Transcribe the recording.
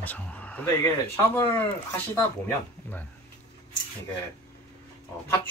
근데 이게 샵을 하시다 보면 이게.